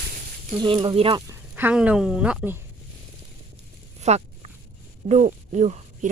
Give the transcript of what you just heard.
นี่เห็นบ่พี่น้อง ฮังหนูเนาะนี่ ฝัก ดุอยู่พี่